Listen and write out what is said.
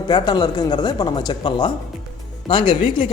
பேட்டர்னில் இருக்குங்கிறத இப்போ நம்ம செக் பண்ணலாம். நான் இங்கே வீக்லி.